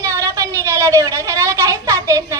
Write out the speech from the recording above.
नवरा पण निघाला बेवडा, घराला काहीच साथ देत नाही.